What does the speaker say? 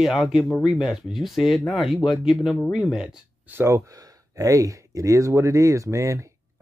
I'll give him a rematch. But you said, nah, you wasn't giving him a rematch. So, hey, it is what it is, man.